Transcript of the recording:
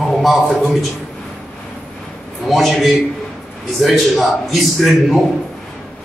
Много малка думичка, но може би изречена искрено,